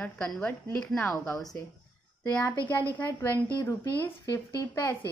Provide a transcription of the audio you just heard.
Convert लिखना होगा उसे। तो यहाँ पे क्या लिखा है, 20 रुपीज़ 50 पैसे।